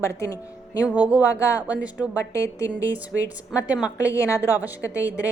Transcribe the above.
ಬರ್ತೀನಿ. ನೀವು ಹೋಗುವಾಗ ಒಂದಿಷ್ಟು ಬಟ್ಟೆ, ತಿಂಡಿ, ಸ್ವೀಟ್ಸ್ ಮತ್ತು ಮಕ್ಕಳಿಗೆ ಏನಾದರೂ ಅವಶ್ಯಕತೆ ಇದ್ದರೆ.